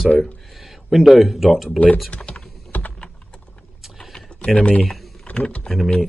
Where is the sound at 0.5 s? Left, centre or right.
Centre.